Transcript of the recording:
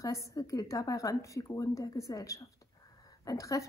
Interesse gilt dabei Randfiguren der Gesellschaft. Ein Treffen.